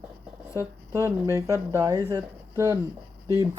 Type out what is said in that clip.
Saturn Mega Drive Saturn Dream.